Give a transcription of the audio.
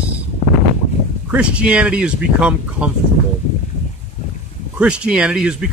Christianity has become comfortable. Christianity has become